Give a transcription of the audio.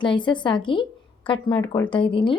Slices ಆಗಿ cut ಮಾಡ್ಕೊಳ್ತಾ ಇದ್ದೀನಿ.